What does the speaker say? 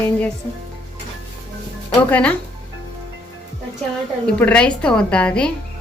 ఏం చేస్తాం? ఓకేనా? ఇప్పుడు రైస్తో వద్దా అది?